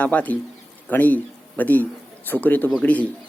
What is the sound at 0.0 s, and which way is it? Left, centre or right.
A man's voice, centre.